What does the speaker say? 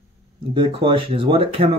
Good question is, what chemical